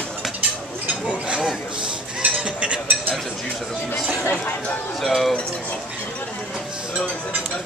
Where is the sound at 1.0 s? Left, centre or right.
Right.